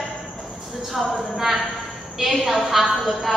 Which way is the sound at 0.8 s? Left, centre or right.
Centre.